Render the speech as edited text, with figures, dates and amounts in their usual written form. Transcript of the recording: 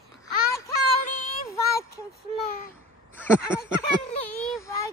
I can't believe I can fly. I can't believe I